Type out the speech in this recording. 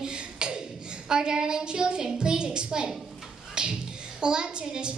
Our darling children, please explain. We'll answer this.